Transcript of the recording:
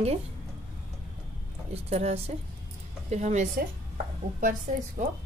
इस तरह से। फिर हम इसे ऊपर से इसको।